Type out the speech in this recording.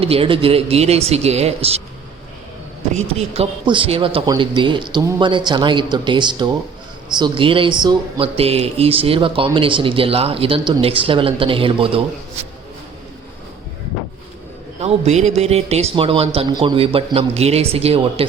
ಎರಡು ಗೀ ರೈಸಿಗೆ 3 3 ಕಪ್ ಶೇರ್ವಾ ತೊಗೊಂಡಿದ್ವಿ. ತುಂಬಾ ಚೆನ್ನಾಗಿತ್ತು taste. So ghee rice ಮತ್ತು ಈ ಶೇರ್ವಾ ಕಾಂಬಿನೇಷನ್ ಇದೆಯಲ್ಲ, ಇದಂತೂ ನೆಕ್ಸ್ಟ್ ಲೆವೆಲ್ ಅಂತಲೇ ಹೇಳ್ಬೋದು. ನಾವು ಬೇರೆ ಬೇರೆ ಟೇಸ್ಟ್ ಮಾಡುವ ಅಂತ ಅಂದ್ಕೊಂಡ್ವಿ, ಬಟ್ ನಮ್ಮ ಗೀ ರೈಸಿಗೆ ಹೊಟ್ಟೆ.